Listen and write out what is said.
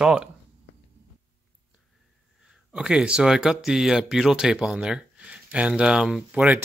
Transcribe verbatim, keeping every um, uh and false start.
Install it. Okay, so I got the uh, butyl tape on there, and um, what I